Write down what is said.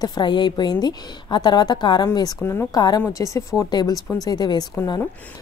Fry అయిపోయింది. ఆ తర్వాత కారం వేసుకున్నాను. కారం వచ్చేసి 4 టేబుల్ స్పూన్స్ అయితే వేసుకున్నాను.